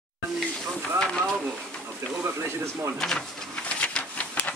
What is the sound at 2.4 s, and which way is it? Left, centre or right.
Speech, right.